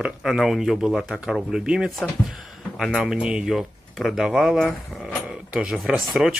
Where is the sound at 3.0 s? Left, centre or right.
Centre.